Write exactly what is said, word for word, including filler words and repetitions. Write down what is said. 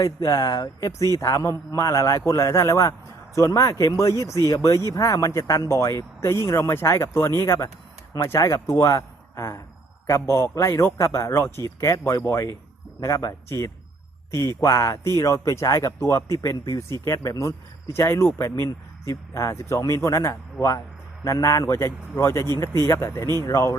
FC ถามมามาหลายๆคนหลายๆท่านแล้วว่าส่วนมากเข็มเบอร์ยี่สิบสี่กับเบอร์ยี่สิบห้ามันจะตันบ่อยแต่ยิ่งเรามาใช้กับตัวนี้ครับมาใช้กับตัว กระบอกไล่นกครับเราฉีดแก๊สบ่อยๆนะครับฉีด ถี่กว่าที่เราไปใช้กับตัวที่เป็น พี วี ซี แก๊สแบบนู้นที่ใช้ลูกแปดมิลสิบอ่าสิบสองมิลพวกนั้นอ่ะว่านานๆกว่าจะเราจะยิงสักทีครับแต่แต่นี่เรา